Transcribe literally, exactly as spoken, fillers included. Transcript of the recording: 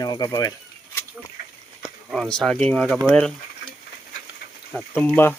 Mga kapower. Oh, saging mga kapower. Natumba.